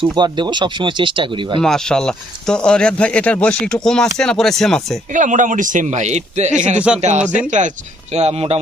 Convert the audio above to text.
Super দেবো, সবসময় চেষ্টা করি ভাই। মাশাআল্লাহ। তো রিয়াদ ভাই, এটার বয়স একটু কম আছে না পুরো সেম আছে? এগুলা মোটামুটি সেম ভাই। এখানে কিছু দু চার 15 তিনটা আছে, দিন। মোটামুটি।